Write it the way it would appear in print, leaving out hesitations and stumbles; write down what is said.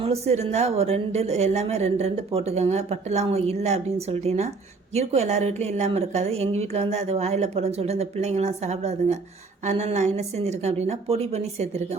முழுசு இருந்தால் ஒரு ரெண்டு எல்லாமே ரெண்டு ரெண்டு போட்டுக்கோங்க. பட்டை லவங்கம் இல்லை அப்படின்னு சொல்லிட்டீங்கன்னா இருக்கும், எல்லார் வீட்லேயும் இல்லாமல் இருக்காது. எங்கள் வீட்டில் வந்து அது வாயில் போடுறேன்னு சொல்லிட்டு அந்த பிள்ளைங்கள்லாம் சாப்பிடாதுங்க. அதனால் நான் என்ன செஞ்சுருக்கேன் அப்படின்னா பொடி பண்ணி சேர்த்துருக்கேன்.